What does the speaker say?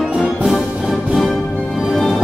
(no speech)